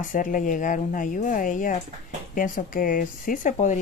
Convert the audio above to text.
Hacerle llegar una ayuda a ella, pienso que sí se podría.